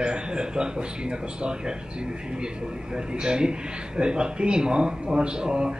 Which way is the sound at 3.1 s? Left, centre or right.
Right.